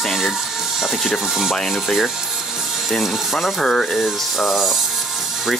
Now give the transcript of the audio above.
Standard, nothing too different from buying a new figure. In front of her is